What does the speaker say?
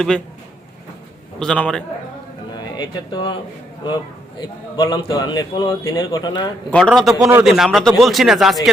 দেবে, বুঝেন আমারে? না, এটা তো বললাম তো আপনার 15 দিনের ঘটনা। ঘটনা তো 15 দিন, আমরা তো বলছি না যে আজকে।